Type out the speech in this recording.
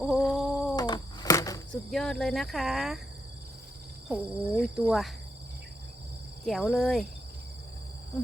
โอ้โห สุดยอดเลยนะคะ โอ้ยตัว แจ๋วเลย